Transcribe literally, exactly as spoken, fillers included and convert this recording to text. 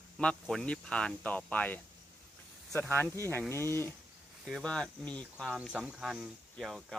มรรคผลนิพพานต่อไป สถานที่แห่งนี้ถือว่ามีความสำคัญเกี่ยวกับ